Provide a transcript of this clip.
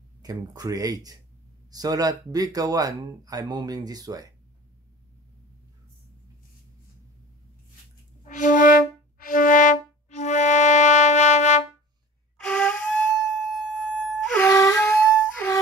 Can create. So that bigger one, I'm moving this way.